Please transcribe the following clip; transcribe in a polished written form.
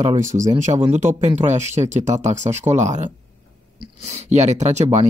Lui Suzanne și a vândut-o pentru a-și achita taxa școlară. Ea retrage banii.